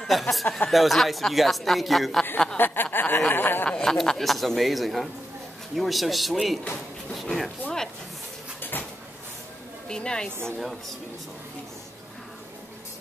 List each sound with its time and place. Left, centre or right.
0.0 s speech: centre
2.5 s speech: left
3.8 s a woman's voice: centre
8.5 s cupboard open or close: left
9.8 s a woman's voice: centre
10.6 s speech: centre